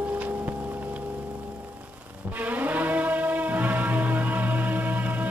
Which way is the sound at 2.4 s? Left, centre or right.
Right.